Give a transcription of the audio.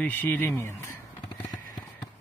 Элемент.